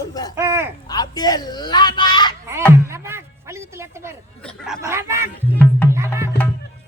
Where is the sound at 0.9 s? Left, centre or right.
Centre.